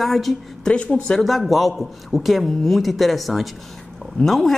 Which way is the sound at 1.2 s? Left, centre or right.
Centre.